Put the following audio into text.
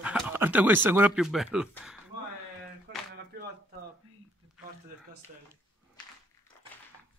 Guarda, questo è ancora più bello. Qua è quella nella più alta parte del castello.